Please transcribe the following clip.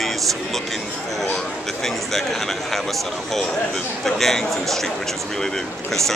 Looking for the things that kind of have us in a hole, the gangs in the street, which is really the concern.